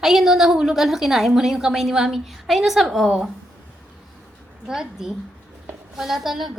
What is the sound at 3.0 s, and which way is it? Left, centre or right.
Speech, centre.